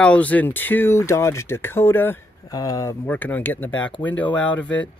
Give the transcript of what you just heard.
2002 Dodge Dakota. Working on getting the back window out of it.